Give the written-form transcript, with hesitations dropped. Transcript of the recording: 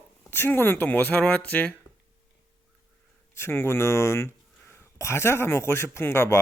친구는 또 뭐 사러 왔지? 친구는 과자가 먹고 싶은가 봐.